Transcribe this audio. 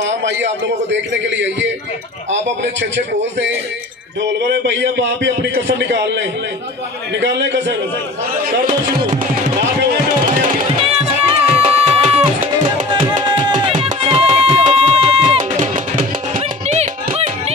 आइए, आप लोगों को देखने के लिए आइए, आप अपने अच्छे अच्छे पोज दें। ढोल वाले भैया आप भी अपनी कसर निकाल लें, निकाल लें कसर, कर दो शुरू।